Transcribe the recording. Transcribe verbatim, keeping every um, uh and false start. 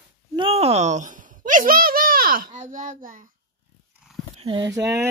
No. Where's Baba? Baba. Yes.